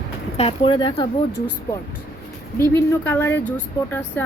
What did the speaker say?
তারপরে দেখাবো জুস পট, বিভিন্ন কালারের জুস পট আছে।